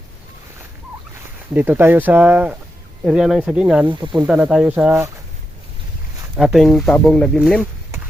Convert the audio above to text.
Dito tayo sa area ng sagingan, papunta na tayo sa ating pabong naglimlim.